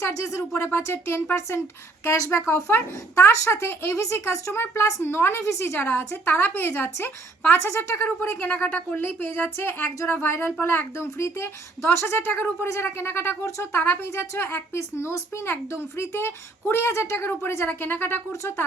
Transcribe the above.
চার্জেসের উপরে পাচ্ছে 10% cashback offer. তার সাথে AVC customer plus non AVC যারা আছে, তারা পেয়ে যাচ্ছে 5,000 টাকার উপরে কেনাকাটা করলেই পেয়ে যাচ্ছে এক জোড়া ভাইরাল পলা একদম ফ্রিতে। 10,000 টাকার উপরে যারা কেনাকাটা করছো, তারা পেয়ে যাচ্ছ এক piece nose pin একদম ফ্রিতে। 20,000 টাকার উপরে যারা কেনাকাটা করছো, তারা